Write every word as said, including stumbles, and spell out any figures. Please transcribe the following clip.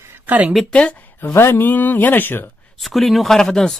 Qarang, bu yerda va min yana shu sukunli nun harfidan.